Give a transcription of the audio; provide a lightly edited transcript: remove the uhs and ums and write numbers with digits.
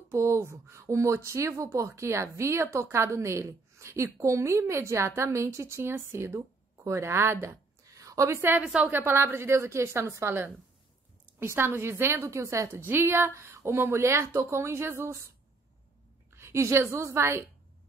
Povo o motivo por que havia tocado nele e como imediatamente tinha sido curada. Observe só o que a palavra de Deus aqui está nos falando. Está nos dizendo que um certo dia uma mulher tocou em Jesus. E Jesus vai